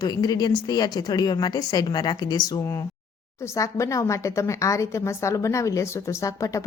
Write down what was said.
તો ઇન્ગ્રીડિયન્ટ્સ તૈયાર છે, થોડી વાર માટે સાઈડમાં રાખી દઈશું. તો શાક બનાવવા માટે તમે આ રીતે મસાલો બનાવી લેશો તો શાક ફટાફટ.